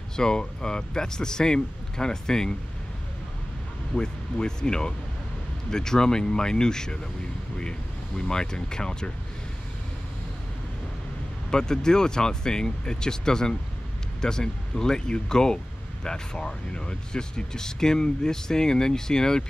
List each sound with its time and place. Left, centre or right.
0.1 s speech: centre
3.9 s speech: centre
8.3 s speech: centre
11.5 s speech: centre